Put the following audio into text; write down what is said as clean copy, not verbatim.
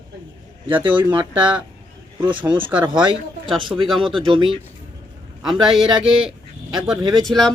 যাতে ওই মাঠটা পুরো সংস্কার হয়। 400 বিঘা মতো জমি। আমরা এর আগে একবার ভেবেছিলাম।